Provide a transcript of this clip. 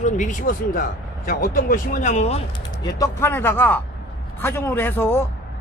미리 심었습니다. 자, 어떤 걸 심었냐면 이제 떡판에다가 파종을 해서.